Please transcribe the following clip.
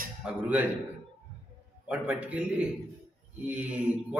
మా గురుగారు చెప్పారు. వాడు పట్టుకెళ్ళి ఈ కూర.